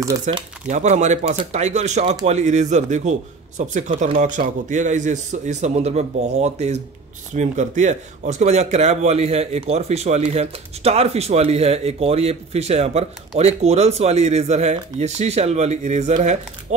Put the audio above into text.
Erasers है। यहाँ पर हमारे पास है टाइगर शार्क वाली इरेजर। देखो सबसे खतरनाक शार्क होती है गाइस, इस समुद्र में बहुत तेज स्विम करती है। और उसके बाद यहाँ क्रैब वाली है, एक और फिश वाली है, स्टार फिश वाली है, एक और ये फिश है यहाँ पर, और ये कोरल्स वाली इरेजर है, ये सी शेल वाली इरेजर है।